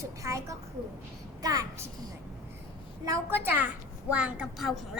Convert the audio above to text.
สุดท้ายก็คือการคิดเงิน เราก็จะวางกะเพราของเรา